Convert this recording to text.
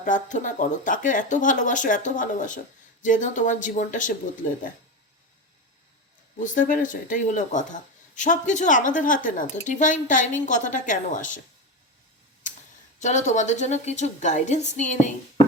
প্রার্থনা করো, তাকে এত ভালোবাসো, এত ভালোবাসো যেন তোমার জীবনটা সে বদলে দেয়। বুঝতে পেরেছো? এটাই হলো কথা। সব কিছু আমাদের হাতে না তো। ডিভাইন টাইমিং কথাটা কেন আসে? চলো তোমাদের জন্য কিছু গাইডেন্স নিয়ে নেই।